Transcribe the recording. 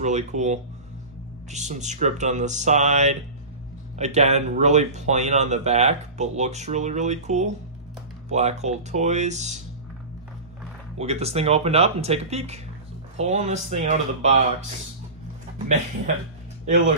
Really cool. Just some script on the side. Again, really plain on the back, but looks really, really cool. Blackhole Toys. We'll get this thing opened up and take a peek. Pulling this thing out of the box, man, it looks